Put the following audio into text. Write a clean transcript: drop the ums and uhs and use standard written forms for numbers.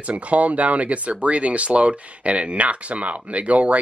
Gets them calmed down, it gets their breathing slowed, and it knocks them out. And they go right